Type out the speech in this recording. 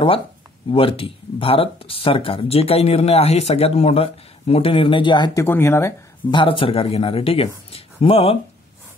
सर्वात वरती भारत सरकार. जे काही निर्णय आहे, सगळ्यात मोठे निर्णय जे आहेत ते कोण घेणार आहे? भारत सरकार घेणार आहे. ठीक आहे. मग.